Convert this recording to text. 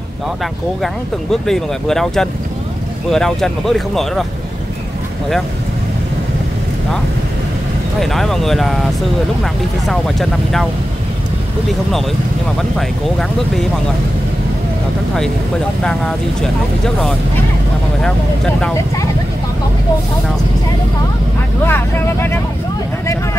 Đó, đang cố gắng từng bước đi mọi người, vừa đau chân mà bước đi không nổi nữa rồi. Mọi người thấy không? Đó. Có thể nói mọi người là sư lúc nào đi phía sau và chân đang bị đau, bước đi không nổi, nhưng mà vẫn phải cố gắng bước đi mọi người. Các thầy thì bây giờ cũng đang di chuyển lên phía trước rồi. Mọi người thấy không? Chân đau. Chân đau.